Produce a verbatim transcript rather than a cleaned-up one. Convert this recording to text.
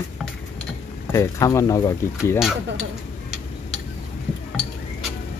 Thì khám nó gọi kỳ kỳ đó.